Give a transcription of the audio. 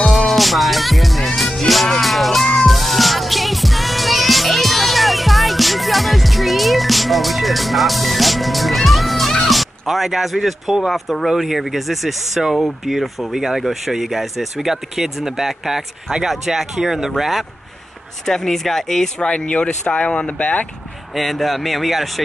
Oh my goodness, beautiful. Ace, look outside. Do you see all those trees? Oh, we should have stopped there. That's beautiful. All right, guys, we just pulled off the road here because this is so beautiful. We got to go show you guys this. We got the kids in the backpacks. I got Jack here in the wrap. Stephanie's got Ace riding Yoda style on the back. And man, we got to show